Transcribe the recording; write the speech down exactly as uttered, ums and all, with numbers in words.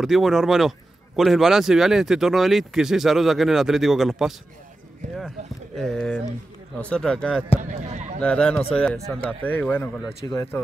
Bueno, hermano, ¿cuál es el balance, Viales, de este torneo de elite que se desarrolla acá en el Atlético Carlos Paz? Eh, nosotros acá estamos, la verdad no soy de Santa Fe y bueno, con los chicos estos.